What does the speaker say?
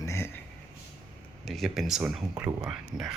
นะฮะ นี่จะเป็นโซนห้องครัวนะ